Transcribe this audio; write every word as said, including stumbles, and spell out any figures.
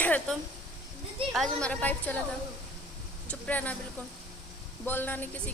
तो आज हमारा पाइप चला था। चुप रहना, बिल्कुल बोलना नहीं किसी।